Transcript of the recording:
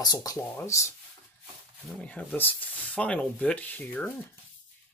Claws. And then we have this final bit here.